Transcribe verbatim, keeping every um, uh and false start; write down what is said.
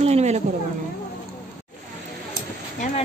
അതിന് വില കുറവാണോ? ഞാൻ.